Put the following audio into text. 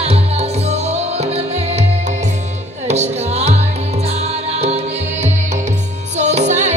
जोर दे, कष्ट आणि चारा दे. सोसाय.